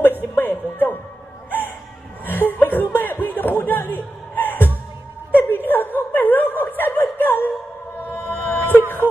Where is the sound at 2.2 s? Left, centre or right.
Left.